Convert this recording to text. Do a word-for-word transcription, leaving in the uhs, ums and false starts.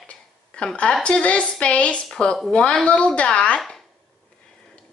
Come up to this space, put one little dot.